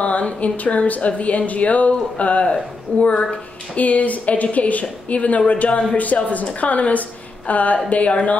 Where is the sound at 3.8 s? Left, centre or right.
Left.